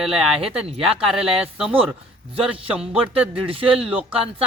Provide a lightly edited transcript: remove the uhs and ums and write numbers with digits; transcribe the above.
आहेत आणि या कार्यालयासमोर जर 100 ते 150 लोकांचा.